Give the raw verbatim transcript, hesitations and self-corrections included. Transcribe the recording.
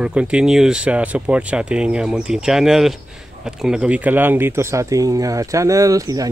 Continuous uh, support sa ating uh, munting channel. At kung nagawi ka lang dito sa ating uh, channel,